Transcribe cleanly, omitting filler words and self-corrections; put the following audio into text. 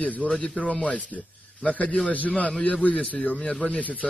В городе Первомайске. Находилась жена, но я вывез ее, у меня 2 месяца.